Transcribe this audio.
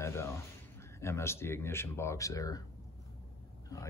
That MSD ignition box there.